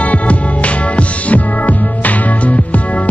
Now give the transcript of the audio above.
(no speech)